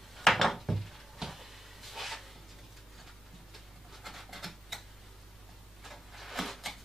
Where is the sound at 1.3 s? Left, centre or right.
Centre.